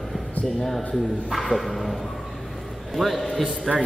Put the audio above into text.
Sitting down too fucking long. What? It's 30.